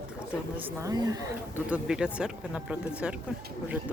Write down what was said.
Хто не знає, тут от біля церкви, напроти церкви, вже.